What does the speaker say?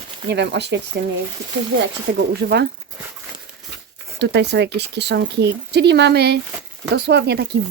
Nie wiem, oświećcie mnie, jeśli ktoś wie, jak się tego używa. Tutaj są jakieś kieszonki, czyli mamy dosłownie taki